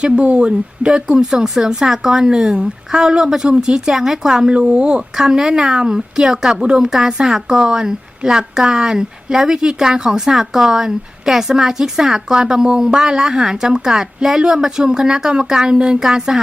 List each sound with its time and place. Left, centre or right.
0.0 s speech: right
0.9 s a woman's voice: centre
5.1 s a woman's voice: centre